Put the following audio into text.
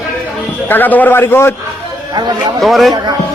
কাকা, তোমার বাড়ি কই? তোমার?